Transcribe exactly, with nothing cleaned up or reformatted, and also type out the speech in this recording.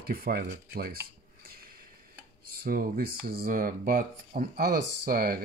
Fortify that place. So this is, uh, but on other side.